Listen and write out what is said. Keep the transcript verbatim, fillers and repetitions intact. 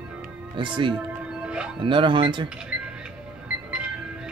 Let's see. Another hunter.